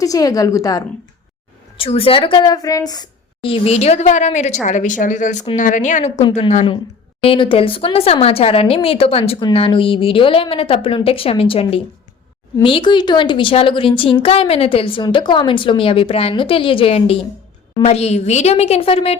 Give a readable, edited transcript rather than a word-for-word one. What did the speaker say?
చేయగలుగుతారు. చూశారు కదా ఫ్రెండ్స్, ఈ వీడియో ద్వారా మీరు చాలా విషయాలు తెలుసుకున్నారని అనుకుంటున్నాను. నేను తెలుసుకున్న సమాచారాన్ని మీతో పంచుకున్నాను. ఈ వీడియోలో ఏమైనా తప్పులుంటే క్షమించండి. మీకు ఇటువంటి విషయాల గురించి ఇంకా ఏమైనా తెలిసి ఉంటే కామెంట్స్లో మీ అభిప్రాయాలను తెలియజేయండి. మరియు ఈ వీడియో మీకు ఇన్ఫర్మేటివ్.